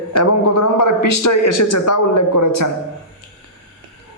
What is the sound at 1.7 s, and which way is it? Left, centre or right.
Speech, left.